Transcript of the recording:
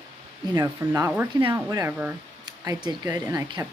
You know, from not working out, whatever, I did good and I kept